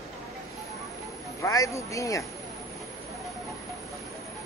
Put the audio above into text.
Vai, Dudinha.